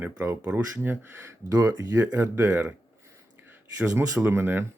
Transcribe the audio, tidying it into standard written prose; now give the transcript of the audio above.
Правопорушення до ЄРДР, що змусило мене.